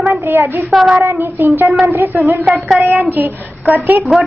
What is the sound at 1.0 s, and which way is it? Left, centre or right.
Speech, right.